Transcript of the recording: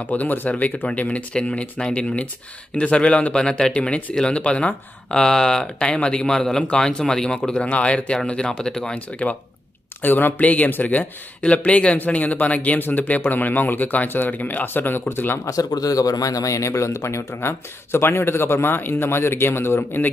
போதும். ஒரு சர்வேக்கு 20 minutes, 10 minutes, 19 minutes. இந்த சர்வேல வந்து பார்த்தீங்கன்னா 30 மினிட்ஸ். இதில் வந்து பார்த்தீங்கன்னா டைம் அதிகமாக இருந்தாலும் காயின்ஸும் அதிகமாக கொடுக்குறாங்க. 1648 காயின்ஸ், ஓகேவா? அதுக்கப்புறம் ப்ளே கேம்ஸ் இருக்குது. இதில் ப்ளே கேம்ஸில் நீங்கள் வந்து பார்த்தீங்கன்னா கேம்ஸ் வந்து ப்ளே பண்ண மூலியமாக உங்களுக்கு காயின்ஸ் வந்து கிடைக்கும். அசட் வந்து கொடுத்துக்கலாம். அசட் கொடுத்ததுக்கப்புறமா இந்த மாதிரி எனேபிள் வந்து பண்ணி விட்ருங்க. ஸோ பண்ணி விட்டதுக்கப்புறமா இந்த மாதிரி ஒரு கேம் வந்து வரும். இந்த